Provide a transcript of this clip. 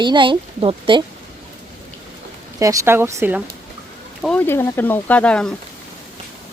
নাই ধরতে, চেষ্টা করছিলাম। ওই যে এখানে একটা নৌকা দাঁড়ানো।